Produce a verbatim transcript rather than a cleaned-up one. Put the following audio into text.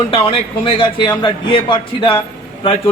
অনেক কমে গেছে, আমরা ডিএ পাচ্ছি না প্রায়।